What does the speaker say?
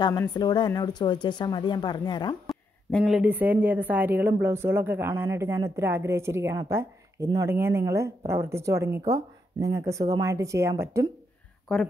കമൻസിലൂടെ എന്നോട് ചോദിച്ചാൽ മതി, ഞാൻ പറഞ്ഞുതരാം. നിങ്ങൾ ഡിസൈൻ ചെയ്ത സാരികളും ബ്ലൗസുകളൊക്കെ കാണാനായിട്ട് ഞാൻ ഒത്തിരി ആഗ്രഹിച്ചിരിക്കുകയാണ്. അപ്പോൾ ഇന്ന് തുടങ്ങിയാൽ നിങ്ങൾ പ്രവർത്തിച്ചു തുടങ്ങിക്കോ, നിങ്ങൾക്ക് സുഖമായിട്ട് ചെയ്യാൻ പറ്റും. കുറേ.